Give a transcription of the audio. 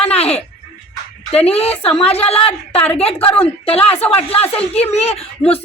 आहे. त्यांनी समाजाला टार्गेट करून त्याला असं वाटलं असेल की मी.